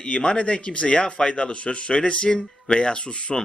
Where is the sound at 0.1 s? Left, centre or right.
Left.